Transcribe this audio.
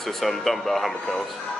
To some dumbbell hammer curls.